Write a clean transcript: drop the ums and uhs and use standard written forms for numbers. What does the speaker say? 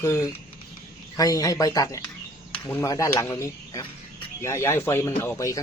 คือ ให้ใบตัดเนี่ย หมุนมาด้านหลังแบบนี้นะครับ ย้ายไฟมันออกไปข้าง